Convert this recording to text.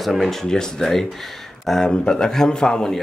As I mentioned yesterday, but I haven't found one yet.